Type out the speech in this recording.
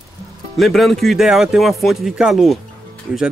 Lembrando que o ideal é ter uma fonte de calor. Eu já